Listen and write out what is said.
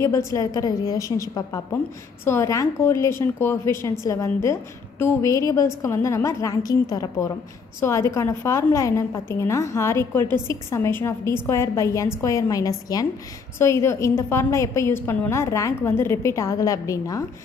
வேரியபிள்ஸில் இருக்கிற ரிலேஷன்ஷிப்பை பார்ப்போம். So rank correlation கோஎஃபிஷியன்ஸில் வந்து டூ வேரியபிள்ஸ்க்கு வந்து நம்ம ரேங்கிங் தரப்போகிறோம். ஸோ அதுக்கான ஃபார்முலா என்னென்னு பார்த்தீங்கன்னா R equal to 6 summation of d square by n square minus n. So இந்த ஃபார்முலா எப்போ யூஸ் பண்ணுவோன்னா, ரேங்க் வந்து ரிப்பீட் ஆகலை அப்படின்னா.